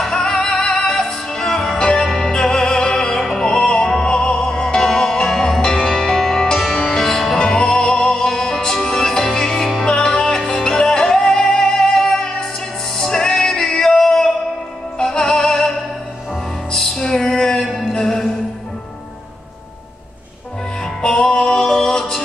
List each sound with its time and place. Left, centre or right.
0.0 s music: centre
9.8 s music: centre
21.0 s music: centre